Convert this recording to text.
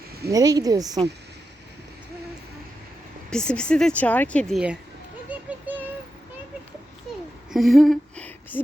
Nereye gidiyorsun? Pisi pisi de çağır kediyi. Pisi pisi. Pisi pisi. Pisi.